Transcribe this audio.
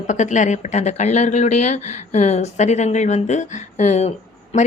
பக்கத்தில் அறையப்பட்ட அந்த கள்ளர்களுடைய சரீரங்கள் வந்து.